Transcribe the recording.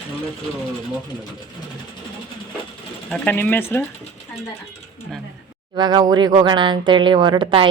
ನಮ್ಮ ಹೆಸರು ಮೋಹನ್ ಅಂತ. ಅಕ್ಕ, ನಿಮ್ಮ ಹೆಸರು? ಇವಾಗ ಊರಿಗೆ ಹೋಗೋಣ ಅಂತೇಳಿ ಹೊರಡ್ತಾ.